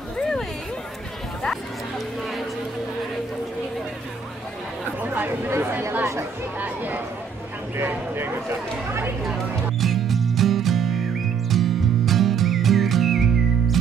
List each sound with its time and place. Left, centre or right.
0.2 s a sound: centre
5.0 s chatter: right
5.6 s speech: right
6.6 s speech: right
7.7 s speech: right
9.2 s music: centre